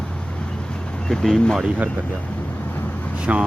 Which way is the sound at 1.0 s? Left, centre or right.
Centre.